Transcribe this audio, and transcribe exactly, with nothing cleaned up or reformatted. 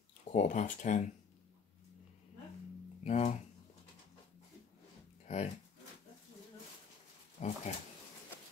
Quarter past ten. No. No? Okay. No, definitely not. Okay.